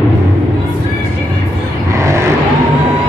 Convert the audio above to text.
(no speech)